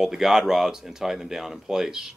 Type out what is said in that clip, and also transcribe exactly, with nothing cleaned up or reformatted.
Hold the guide rods and tighten them down in place.